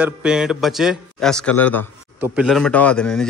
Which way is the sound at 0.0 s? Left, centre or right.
Centre.